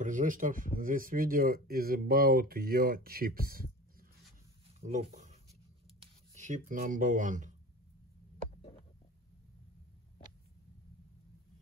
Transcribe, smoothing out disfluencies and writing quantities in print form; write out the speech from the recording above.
Krzysztof. This video is about your chips. Look, chip number one.